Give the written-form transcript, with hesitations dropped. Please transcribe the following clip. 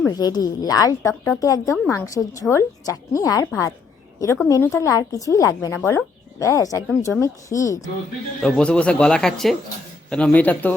Ready, লাল টকটকে একদম মাংসের ঝোল, চাটনি আর ভাত। এরকম মেনু থাকলে আর কিছুই লাগবে না বলো। ব্যাস একদম জমে ক্ষীর। তো বসে বসে গলা খাচ্ছে, কেন মেয়েটার তো।